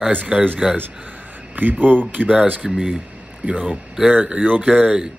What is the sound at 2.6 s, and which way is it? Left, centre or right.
Speech, centre.